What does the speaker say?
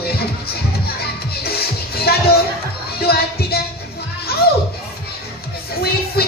Satu, dua, tiga. Oh, wait, wait.